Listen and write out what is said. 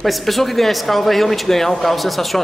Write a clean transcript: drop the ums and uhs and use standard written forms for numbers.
Mas a pessoa que ganhar esse carro vai realmente ganhar um carro sensacional.